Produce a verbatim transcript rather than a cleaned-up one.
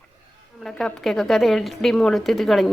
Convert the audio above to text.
നമ്മുടെ കപ്പ് കേക്കൊക്കെ അത് ഡിമോൾട്ട് ചെയ്ത് കളഞ്ഞു.